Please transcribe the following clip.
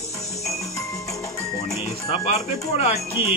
Con esta parte por aquí.